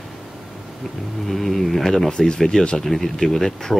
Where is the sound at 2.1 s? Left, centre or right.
Left.